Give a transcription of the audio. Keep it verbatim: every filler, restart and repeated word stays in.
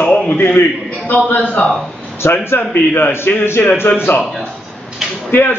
欧姆定律？都遵守。成正比的斜实线的遵守。第二。